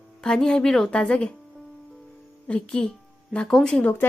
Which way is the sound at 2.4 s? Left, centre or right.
Left.